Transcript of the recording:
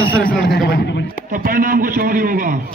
इस लड़के का भाई। तो परिणाम कुछ और ही होगा।